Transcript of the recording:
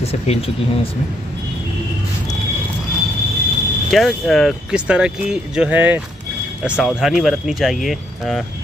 से फैल चुकी हैं इसमें। क्या किस तरह की जो है सावधानी बरतनी चाहिए?